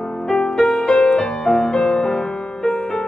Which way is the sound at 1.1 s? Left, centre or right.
Centre.